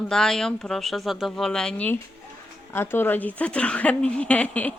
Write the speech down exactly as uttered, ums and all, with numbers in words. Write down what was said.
Dają, proszę, zadowoleni. A tu rodzice trochę mniej.